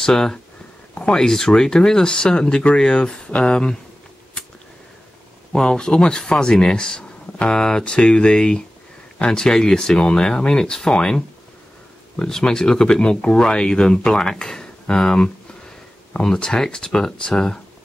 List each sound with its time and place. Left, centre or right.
0.0 s speech: centre
5.5 s speech: centre